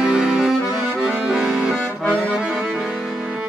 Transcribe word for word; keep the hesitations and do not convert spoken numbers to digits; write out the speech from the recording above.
(no speech)